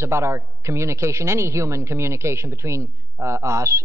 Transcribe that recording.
About our communication, any human communication between us,